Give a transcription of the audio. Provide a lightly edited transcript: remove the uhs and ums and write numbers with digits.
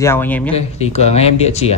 Anh em nhé. Thì cửa hàng em địa chỉ.